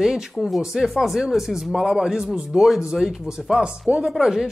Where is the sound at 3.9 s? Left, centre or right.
Right.